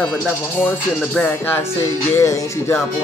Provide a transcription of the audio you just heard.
Another horse in the back. I say yeah, and she jump.